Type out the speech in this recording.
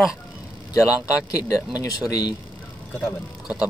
Jalan kaki menyusuri Kota Bandung. Kota.